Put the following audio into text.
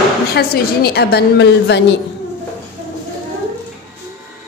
نحسو يجيني ابن من ال vanille.